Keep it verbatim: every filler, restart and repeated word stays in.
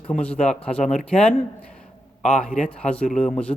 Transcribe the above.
Rızkımızı da kazanırken ahiret hazırlığımızı.